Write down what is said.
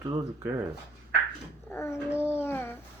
뜯어줄게. 아니야.